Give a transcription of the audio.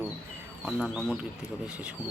অন্যান্য মুরগির থেকে বেশি সুন্দর।